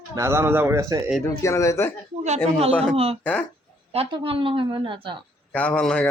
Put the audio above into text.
নাযাওঁ নাযাওঁ কৰি আছে। এইটো কিয় নাযায় তই? এই মোটা হা? গাটো ভাল নহয়, মই নাযাওঁ। গা ভাল নহয়।